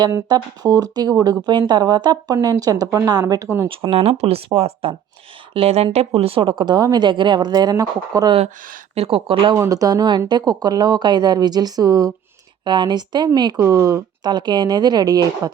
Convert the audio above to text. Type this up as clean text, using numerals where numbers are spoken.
ఎంత పూర్తిగా ఉడికిపోయిన తర్వాత అప్పుడు నేను చింతపండు నానబెట్టుకుని ఉంచుకున్నాను, పులుసు పోస్తాను. లేదంటే పులుసు ఉడకదు. మీ దగ్గర ఎవరి దగ్గరైనా కుక్కర్, మీరు కుక్కర్లో వండుతాను అంటే కుక్కర్లో ఒక 5-6 విజిల్స్ రానిస్తే మీకు తలకాయ అనేది రెడీ అయిపోతుంది.